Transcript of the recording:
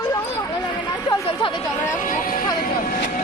ভালো লাগে না, চল চল ছাদে চল, এখন ছাদে চল।